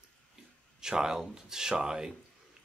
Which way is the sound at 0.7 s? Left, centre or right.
Centre.